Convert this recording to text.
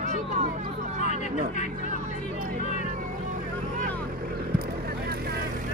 No.